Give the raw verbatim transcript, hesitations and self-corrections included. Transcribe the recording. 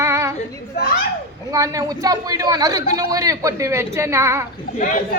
உங்க அண்ணன் உச்சா போயிடுவான் நறுக்குன்னு ஒரு கொட்டு வச்சேனா.